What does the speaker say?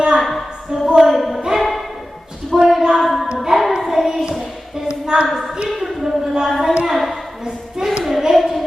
З тобою разом буде веселіше, ти з нами стільки провела занять, ми встигли вивчити.